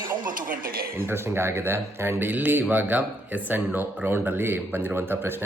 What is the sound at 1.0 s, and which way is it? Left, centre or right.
Speech, right.